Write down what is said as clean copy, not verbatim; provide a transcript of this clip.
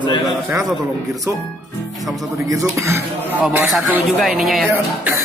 Dua Galatea, satu Longirsu, sama satu Digirsu. Oh, bawa satu juga ininya ya.